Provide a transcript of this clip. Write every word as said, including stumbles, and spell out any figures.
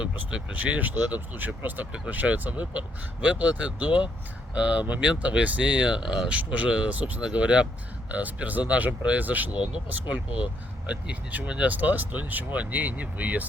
Простой причине, что в этом случае просто прекращаются выплаты до э, момента выяснения, э, что же, собственно говоря, э, с персонажем произошло. Но поскольку от них ничего не осталось, то ничего они и не выяснят.